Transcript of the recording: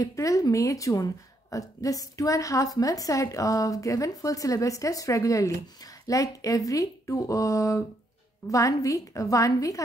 April, May, June, this 2.5 months I had given full syllabus test regularly. Like every 1 week.